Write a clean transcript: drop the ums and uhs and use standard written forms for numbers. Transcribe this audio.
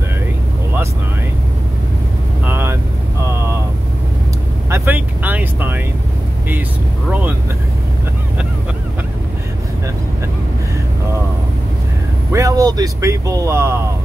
Or last night, and I think Einstein is wrong. We have all these people.